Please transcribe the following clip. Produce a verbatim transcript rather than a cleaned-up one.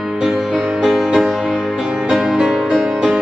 (no speech)